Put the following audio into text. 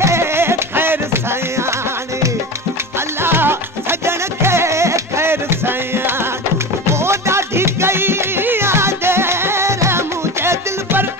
خير سياڻي، الله سڄڻ کي خير سياڻي. او ڏاڍي ڪئي آ دير منهنجي دلبر.